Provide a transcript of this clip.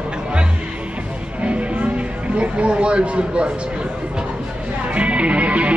More wives than bikes.